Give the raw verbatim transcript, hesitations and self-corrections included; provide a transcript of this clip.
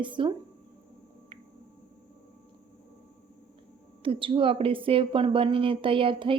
તો જુઓ, આપણી સેવ પણ બનીને તૈયાર થઈ.